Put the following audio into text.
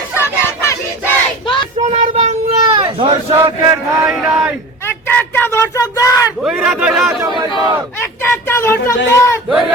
সোনার বাংলায় ধর্ষকের ঠাঁই নাই। একটা একটা ধর্ষকদের দইরা দইরা জবাই কর। একটা একটা ধর্ষকদের।